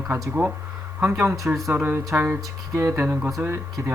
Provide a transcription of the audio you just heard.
가지고 환경 질서를 잘 지키게 되는 것을 기대한다.